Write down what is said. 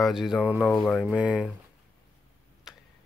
I just don't know, like, man.